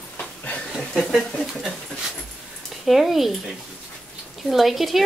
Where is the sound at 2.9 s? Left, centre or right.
Centre.